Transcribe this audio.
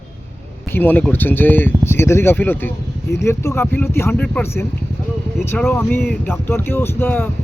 কি মনে করছেন যে এদেরই গাফিলতি? এদের তো গাফিলতি 100%। এছাড়াও আমি ডাক্তারকেও সুধা।